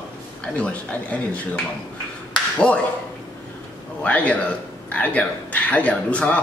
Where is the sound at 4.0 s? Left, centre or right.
Centre.